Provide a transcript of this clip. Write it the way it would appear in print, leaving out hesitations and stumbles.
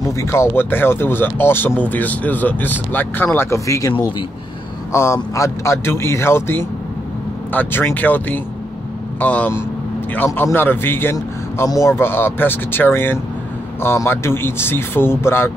Movie called What the Health. It was an awesome movie. It's like kind of like a vegan movie. I do eat healthy. I drink healthy. I'm not a vegan. I'm more of a pescatarian. I do eat seafood, but I